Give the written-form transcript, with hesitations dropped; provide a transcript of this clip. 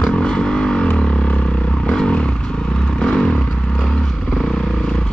(no speech)